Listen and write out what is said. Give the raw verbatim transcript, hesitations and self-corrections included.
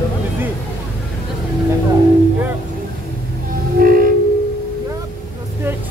Is it? Yeah. Yep, the stage.